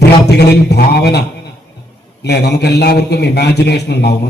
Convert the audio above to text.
വിദ്യാർത്ഥികളിൽ ഭാവന അല്ലെ, നമുക്കെല്ലാവർക്കും ഇമാജിനേഷൻ ഉണ്ടാവും.